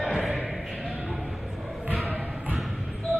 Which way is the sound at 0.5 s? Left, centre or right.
Centre.